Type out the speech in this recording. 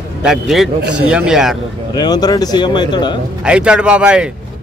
The great CM యార్. Revanth Reddy CM అవుతాడా? అవుతాడు బాబాయ్.